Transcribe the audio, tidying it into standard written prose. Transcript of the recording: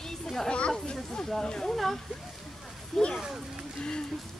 Ja, ek gaan nie dit is Luna. Nee.